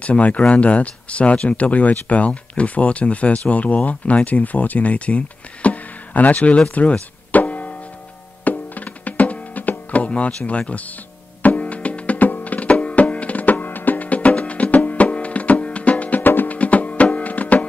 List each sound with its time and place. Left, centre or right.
0.0 s speech: left
6.7 s music: left
16.5 s music: left